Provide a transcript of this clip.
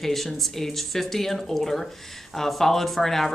Patients age 50 and older, followed for an average.